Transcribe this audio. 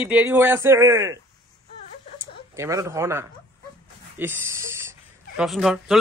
দেৰি হৈ আছে। কেমেৰাটো ধৰ না। ইচ, ধৰচোন ধৰ।